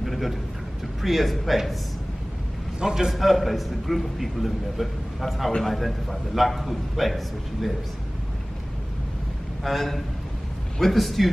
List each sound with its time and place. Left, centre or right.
0.0 s a sound: centre
1.0 s a man's voice: centre
2.8 s a man's voice: centre
3.2 s a man's voice: centre
9.6 s a man's voice: centre